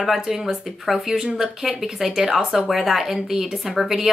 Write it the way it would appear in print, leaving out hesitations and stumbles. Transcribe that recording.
About doing was the Profusion Lip Kit, because I did also wear that in the December video.